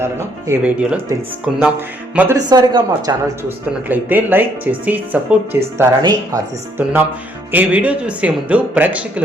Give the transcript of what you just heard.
ఈ వీడియోలో తెలుసుకుందాం. మొదటిసారిగా మా ఛానల్ చూస్తున్నట్లయితే లైక్ చేసి సపోర్ట్ చేస్తారని ఆశిస్తున్నాం. ఈ వీడియో చూసే ముందు ప్రేక్షకులు